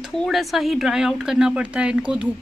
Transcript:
थोड़ा सा ही dry out करना पड़ता है इनको धूप।